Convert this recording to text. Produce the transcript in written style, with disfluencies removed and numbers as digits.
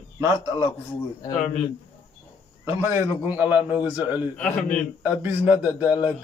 Naarta Allah ku fogeeyo. Aamiin. Lamadeena kun Allah nooga soo celiyo. Aamiin. Aabiisna hadda Allah.